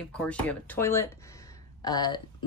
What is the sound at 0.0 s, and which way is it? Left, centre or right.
Speech, centre.